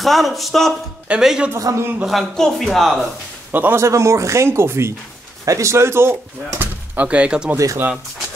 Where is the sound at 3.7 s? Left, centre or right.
Right.